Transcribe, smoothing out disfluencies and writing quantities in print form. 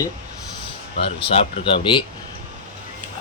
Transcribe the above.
பாருங்க, சாப்பிட்ருக்கா அப்படி.